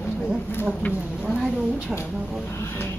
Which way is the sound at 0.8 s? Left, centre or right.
Left.